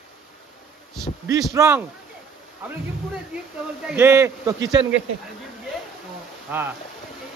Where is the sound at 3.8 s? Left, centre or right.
Centre.